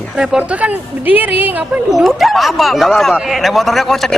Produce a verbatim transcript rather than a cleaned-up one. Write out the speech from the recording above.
Reporter kan berdiri, ngapain duduk? Udah. Apa? Enggak apa-apa. Reporternya kocak.